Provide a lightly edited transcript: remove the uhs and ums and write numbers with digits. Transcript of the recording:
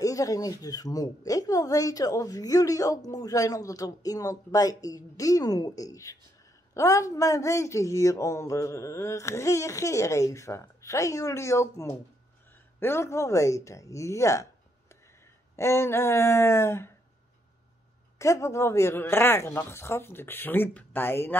Iedereen is dus moe. Ik wil weten of jullie ook moe zijn, of dat er iemand bij is die moe is. Laat het mij weten hieronder. Reageer even. Zijn jullie ook moe? Wil ik wel weten. Ja. En ik heb ook wel weer een rare nacht gehad, want ik sliep bijna.